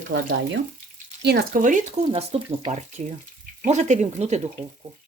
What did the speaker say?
Викладаю. І на сковорідку наступну партію. Можете вімкнути духовку.